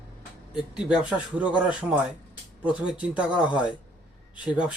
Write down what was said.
একটি ব্যবসা শুরু করার সময় প্রথমে চিন্তা করা হয় সেই ব্যবসা।